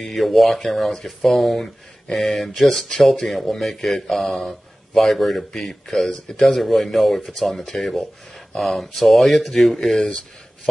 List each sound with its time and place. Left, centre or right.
0.0 s speech: centre
6.1 s speech: centre
6.4 s speech: centre